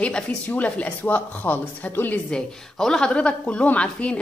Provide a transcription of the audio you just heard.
هيبقى في سيولة في الأسواق خالص. هتقول لي إزاي؟ هقول لحضرتك كلهم عارفين.